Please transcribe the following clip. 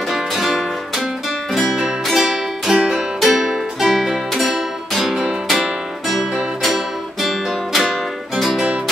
(no speech)